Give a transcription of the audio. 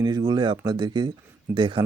জিনিসগুলো আপনাদেরকে দেখানো।